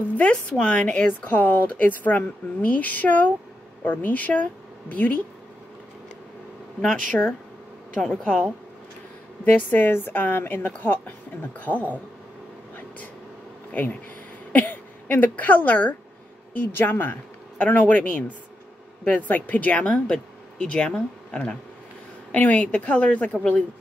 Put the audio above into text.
This one is called, is from Misho or Misha Beauty. Not sure. Don't recall. This is in the call, what? Okay, anyway. In the color Ijama. I don't know what it means, but it's like pajama, but Ijama? I don't know. Anyway, the color is like a really